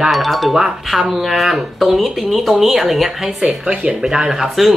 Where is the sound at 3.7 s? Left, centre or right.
Right; by 4.7 s centre.